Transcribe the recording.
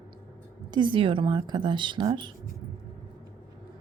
Diziyorum arkadaşlar.